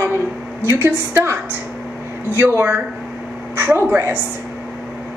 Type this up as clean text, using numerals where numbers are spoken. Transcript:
You can stunt your progress.